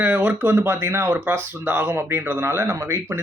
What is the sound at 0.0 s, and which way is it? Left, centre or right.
Speech, right.